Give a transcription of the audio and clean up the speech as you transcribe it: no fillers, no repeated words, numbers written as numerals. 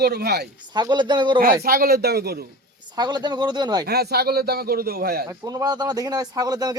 গরু ভাই। ছাগলের দামে গরু ভাই? হ্যাঁ, ছাগলের দামে গরু। ছাগলের দামে গরু দেবেন ভাই? হ্যাঁ, ছাগলের দামে গরু দেবো ভাই আজ। ভাই, কোনো বার তো আমরা দেখি না ভাই ছাগলের দামে।